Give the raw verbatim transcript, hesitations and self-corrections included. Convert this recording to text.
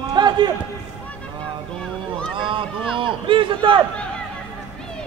Раду, Раду! Ближе там!